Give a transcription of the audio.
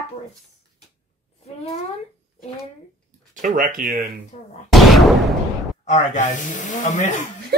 Lapras. Finneon in Terrakion. Terrakion. All right, guys. A minute.